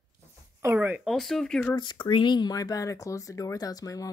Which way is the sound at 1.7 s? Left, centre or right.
Left.